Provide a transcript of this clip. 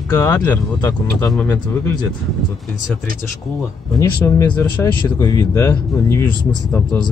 Адлер, вот так он на данный момент выглядит. Вот 53-я школа. Внешне он имеет завершающий такой вид, да? Ну, не вижу смысла там туда.